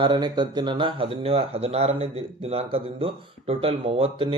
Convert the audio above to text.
16ನೇ ಕಂತಿನ 16ನೇ ದಿನಾಂಕದಂದು ಟೋಟಲ್ 30ನೇ.